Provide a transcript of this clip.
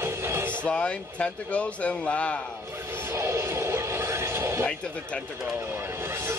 Slime, tentacles, and laugh. Night of the Tentacles.